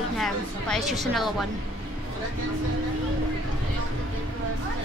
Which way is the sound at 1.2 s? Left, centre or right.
Centre.